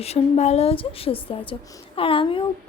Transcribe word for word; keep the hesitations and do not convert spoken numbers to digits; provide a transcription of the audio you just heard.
ভীষণ ভালো আছো, সুস্থ আছো, আর আমিও।